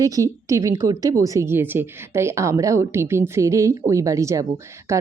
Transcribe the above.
দেখি টিফিন করতে বসে গিয়েছে, তাই আমরাও টিফিন সেরেই ওই বাড়ি যাব।